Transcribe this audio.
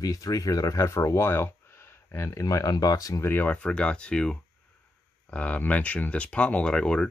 V3 here that I've had for a while, and in my unboxing video I forgot to mention this pommel that I ordered.